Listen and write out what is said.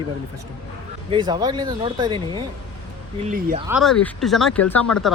ಬರಲಿ first. Guys, ಅವಾಗಲಿಂದ ನೋಡ್ತಾ ಇದ್ದೀನಿ, ಇಲ್ಲಿ ಯಾರು ಎಷ್ಟು ಜನ ಕೆಲಸ ಮಾಡ್ತಾರೆ.